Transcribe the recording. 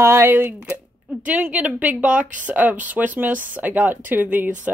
I didn't get a big box of Swissmas. I got two of these.